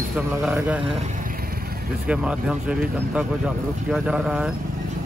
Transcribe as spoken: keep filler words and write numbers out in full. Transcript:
System लगाए गए हैं, जिसके माध्यम से भी जनता को जागरूक किया जा रहा है।